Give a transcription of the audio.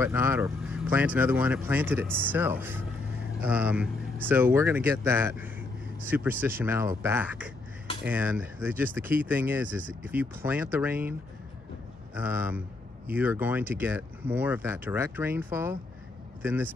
Whatnot, or plant another one. It planted itself. So we're gonna get that Superstition mallow back. And just the key thing is if you plant the rain, you are going to get more of that direct rainfall within this.